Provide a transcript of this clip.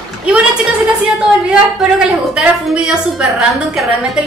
Y bueno, chicos, este ha sido todo el video. Espero que les gustara. Fue un video súper random que realmente lo